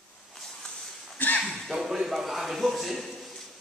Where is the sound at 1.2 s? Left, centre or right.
Left.